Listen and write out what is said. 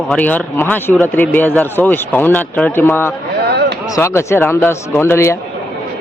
હરિહર મહાશિવરાત્રિ 2024 ભવનાથ તળેટીમાં સ્વાગત છે. રામદાસ ગોંડલિયા.